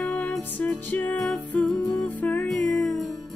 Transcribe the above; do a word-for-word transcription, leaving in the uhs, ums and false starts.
I'm such a fool for you.